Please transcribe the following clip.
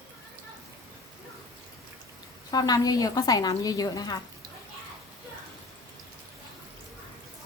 ชอบน้ำเยอะๆก็ใส่น้ำเยอะๆนะคะ